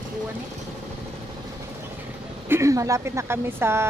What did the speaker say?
Malapit na kami sa